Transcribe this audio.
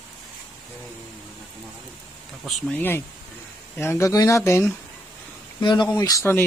Tapos maingay. Kaya ang gagawin natin, meron akong extra.